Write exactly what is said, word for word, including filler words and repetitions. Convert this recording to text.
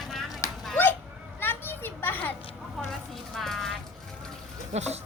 อุ้ยน้ำยี่สิบบาท คนละสิบบาท Terus.